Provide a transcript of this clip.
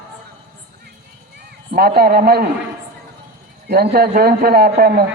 माता रमाई यांच्या जयंतीला आपण.